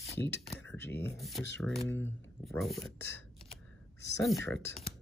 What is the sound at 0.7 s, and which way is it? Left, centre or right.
Speech, left.